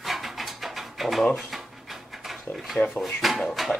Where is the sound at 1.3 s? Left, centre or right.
Centre.